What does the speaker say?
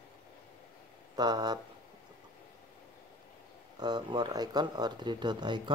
Tap more icon or three dot icon.